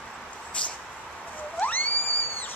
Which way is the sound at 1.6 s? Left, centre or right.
Left.